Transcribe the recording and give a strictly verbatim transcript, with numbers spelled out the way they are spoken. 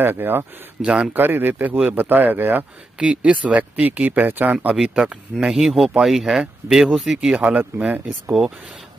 गया। जानकारी देते हुए बताया गया कि इस व्यक्ति की पहचान अभी तक नहीं हो पाई है। बेहोशी की हालत में इसको।